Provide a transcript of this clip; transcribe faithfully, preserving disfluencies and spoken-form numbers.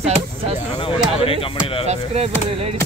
ஆனா ஒண்ணா ஒரே கம்பெனியில். Subscriber ladies.